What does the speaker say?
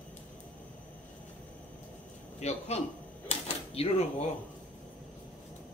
야, 칸. 일어나봐.